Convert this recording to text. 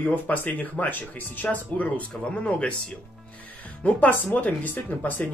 Его в последних матчах, и сейчас у русского много сил. Ну, посмотрим, действительно, последний.